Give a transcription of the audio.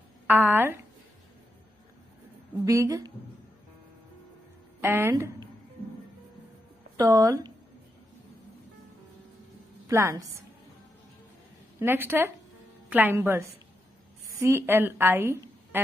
Are big and tall plants. Next है climbers, CLIMBERS।